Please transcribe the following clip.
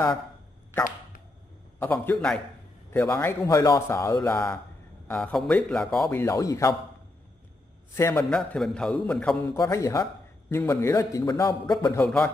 cọc ở phần trước này, thì bạn ấy cũng hơi lo sợ là không biết là có bị lỗi gì không. Xe mình á, thì mình thử mình không có thấy gì hết, nhưng mình nghĩ đó chuyện mình nó rất bình thường thôi.